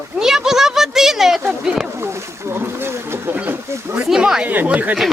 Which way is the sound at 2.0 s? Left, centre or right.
Right.